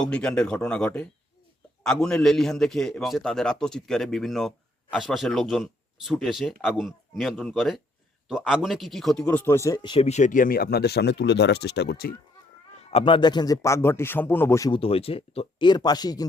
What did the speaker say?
অগ্নিকাণ্ডের ঘটনা ঘটে। আগুনের লেলিহান দেখে এবং তাদের আত্মচিৎকারে বিভিন্ন আশপাশের লোকজন ছুটে এসে আগুন নিয়ন্ত্রণ করে। তো আগুনে কি কি ক্ষতিগ্রস্ত হয়েছে সে বিষয়টি আমি আপনাদের সামনে তুলে ধরার চেষ্টা করছি। আপনারা দেখেন যে পাকঘরটি সম্পূর্ণ বশীভূত হয়েছে। তো এর পাশেই কিন্তু।